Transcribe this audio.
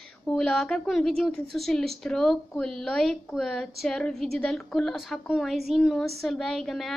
ولو عجبكم الفيديو متنسوش الاشتراك وال like وتشيروا الفيديو ده لكل أصحابكم. وعايزين نوصل بقى يا جماعة.